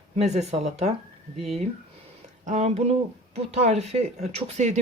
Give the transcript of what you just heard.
Meze salata diyeyim. Bu tarifi çok sevdiğim.